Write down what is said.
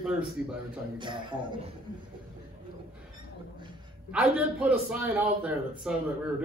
Thirsty by the time we got home. I did put a sign out there that said that we were